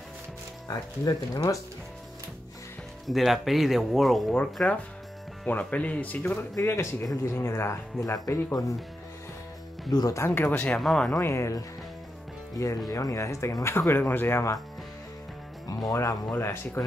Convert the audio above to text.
Aquí lo tenemos de la peli de World of Warcraft. Bueno, peli, sí, yo creo que diría que sí, que es el diseño de la peli con Durotan, creo que se llamaba, ¿no? Y el Leónidas este, que no me acuerdo cómo se llama. Mola, mola, así con